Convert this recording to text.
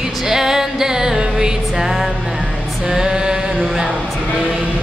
Each and every time I turn around to me.